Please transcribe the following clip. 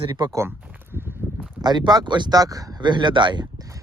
З ріпаком. А ріпак ось так виглядає.